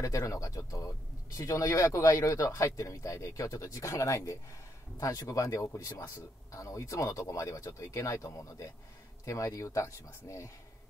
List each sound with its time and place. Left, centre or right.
0.0 s speech: left